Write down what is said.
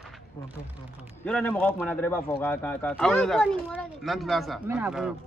Yɔrɔ ne mɔgɔ kumana dɔrɔn i b'a fɔ ka. Awɔ, n'an tila sa. N bɛna bɔ.